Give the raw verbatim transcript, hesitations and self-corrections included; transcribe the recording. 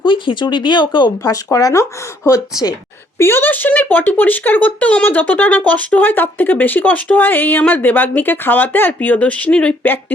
খিচুড়ি দিয়ে ওকে অভ্যাস করানো হচ্ছে। প্রিয়দর্শিনীর পটি পরিষ্কার করতেও আমার যতটা না কষ্ট হয়, তার থেকে বেশি কষ্ট হয় এই আমার দেবাগ্নিকে খাওয়াতে আর প্রিয়দর্শিনীর ওই প্র্যাকটিস।